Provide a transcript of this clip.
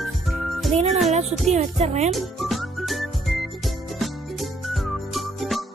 பார்த்தீங்கன்னா நல்லா சுற்றி வச்சிட்றேன்.